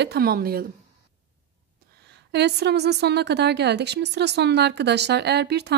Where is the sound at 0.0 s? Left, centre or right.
Right.